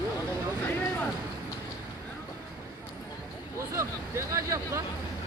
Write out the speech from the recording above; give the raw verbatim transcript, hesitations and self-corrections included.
Oğlum, degaj yap lan.